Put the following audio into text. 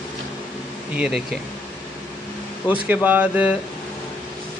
ये देखें। उसके बाद।